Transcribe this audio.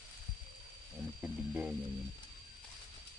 అనుకుంటుందా.